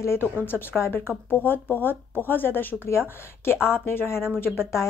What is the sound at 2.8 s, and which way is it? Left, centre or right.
Speech, left.